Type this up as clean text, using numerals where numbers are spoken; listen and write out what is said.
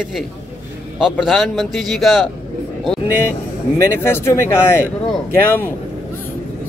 थे और प्रधानमंत्री जी का उनने मैनिफेस्टो में कहा है कि हम।